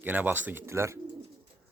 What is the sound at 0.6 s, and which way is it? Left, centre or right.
Speech, right.